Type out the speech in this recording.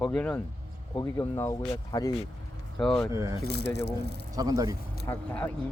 거기는 고기 좀 나오고요. 다리 저 예. 지금 저 보면 작은 다리. 다.